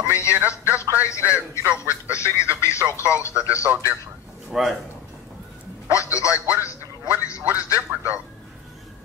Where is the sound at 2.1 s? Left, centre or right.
Left.